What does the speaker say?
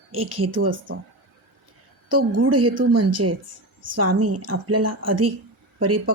एक हेतू असतो. तो गूढ हेतू म्हणजेच स्वामी आपल्याला अधिक परिपक्व.